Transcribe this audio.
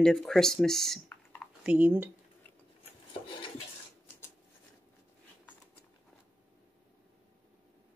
Of Christmas themed.